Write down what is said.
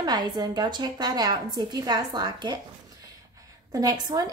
Amazing. Go check that out and see if you guys like it. The next one